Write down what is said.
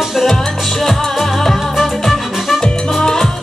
Braccia.